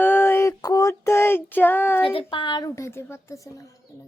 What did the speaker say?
কোথায় যায়? পাড় উঠাইতে পারতেছে না।